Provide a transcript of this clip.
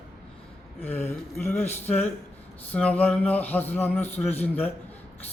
Üniversite sınavlarına hazırlanma sürecinde.